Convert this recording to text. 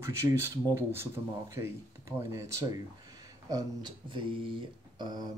Produced models of the Mark E, the Pioneer 2, and the